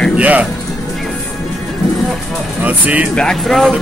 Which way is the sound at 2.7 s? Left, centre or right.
Centre.